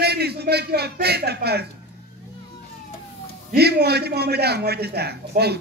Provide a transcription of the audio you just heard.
Ladies to make you a better person. Kimwochi, mamoche amwa chechang about.